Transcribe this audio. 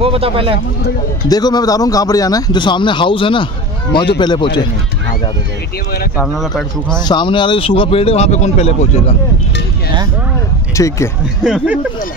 वो बताओ पहले। देखो मैं बता रहा हूँ कहाँ पर जाना है। जो सामने हाउस है ना, वहाँ जो पहले पहुँचे। सामने वाला पेड़ सूखा है, सामने वाला जो सूखा पेड़ है वहाँ पे कौन पहले पहुँचेगा? ठीक है।